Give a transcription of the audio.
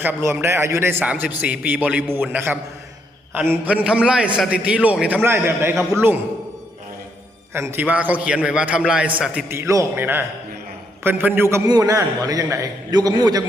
ครับรวมได้อายุได้ 34 ปีบริบูรณ์นะครับ อันเพิ่นทำลายสถิติโลกนี่ทำลายแบบไหนครับคุณลุง อันที่ว่าเขาเขียนไว้ว่าทำลายสถิติโลกเนี่ยนะ เพิ่นอยู่กับงูน่านบ่หรือยังไงอยู่กับงูจาก